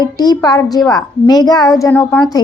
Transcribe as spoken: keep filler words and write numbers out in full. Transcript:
T park જેવા mega આયોજનો પણ થઈ.